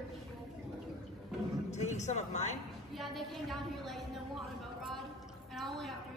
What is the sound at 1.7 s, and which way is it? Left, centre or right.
Speech, left.